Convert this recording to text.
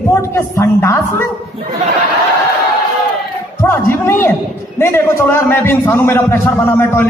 Airport के संडास में थोड़ा अजीब नहीं है? नहीं देखो चलो यार मैं भी इंसान हूं, मेरा प्रेशर बना, मैं टॉयलेट।